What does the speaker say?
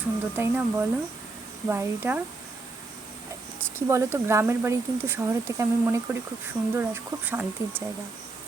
সুন্দর, তাই না বলো? বাড়িটা কি বলো তো, গ্রামের বাড়ি কিন্তু শহরের থেকে আমি মনে করি খুব সুন্দর আর খুব শান্তির জায়গা।